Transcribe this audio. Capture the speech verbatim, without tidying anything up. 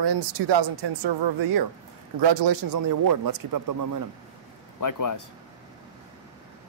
N's two thousand ten Server of the Year. Congratulations on the award, and let's keep up the momentum. Likewise.